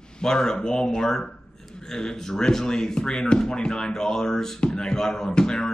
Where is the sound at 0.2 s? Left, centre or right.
Centre.